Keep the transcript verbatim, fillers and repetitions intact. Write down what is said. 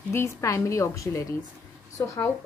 These primary auxiliaries. So how